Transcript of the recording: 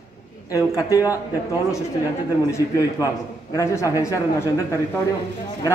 Educativa de todos los estudiantes del municipio de Ituango. Gracias a Agencia de Renovación del Territorio.